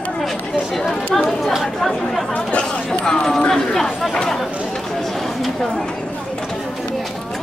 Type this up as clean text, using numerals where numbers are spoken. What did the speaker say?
谢谢。